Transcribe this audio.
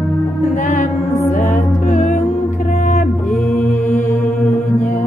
Nemzetünk reménye.